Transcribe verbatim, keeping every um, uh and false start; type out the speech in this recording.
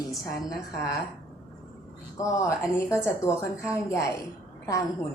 ชั้นนะคะ ก็อันนี้ก็จะตัวค่อนข้างใหญ่พรางหุ่น